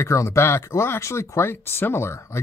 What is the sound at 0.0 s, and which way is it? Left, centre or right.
Speech, left.